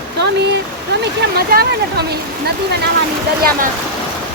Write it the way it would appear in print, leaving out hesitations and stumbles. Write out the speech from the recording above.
Tommy, Tommy, કેમ મજા આવે ને ટોમી, નદીમાં નાહવાની, દરિયામાં?